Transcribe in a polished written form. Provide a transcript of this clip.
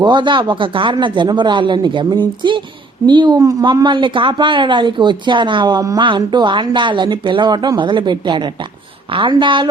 గోదా ఒక కారణ జన్మరాలని గమనించి, నీవు మమ్మల్ని కాపాడడానికి వచ్చానావమ్మా అంటూ ఆండాలని పిలవటం మొదలుపెట్టాడట. ఆండాలు.